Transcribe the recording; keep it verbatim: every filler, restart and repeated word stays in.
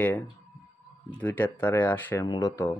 দুইটা তারে আসে মূলত।